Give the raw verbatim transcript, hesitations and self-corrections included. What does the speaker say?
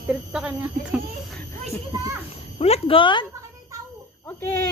Diretso ka niya. Ulit, gone? Okay.